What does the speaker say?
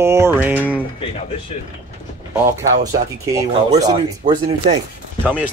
Boring. Okay, now this is all Kawasaki K1. Where's the new tank? Tell me it's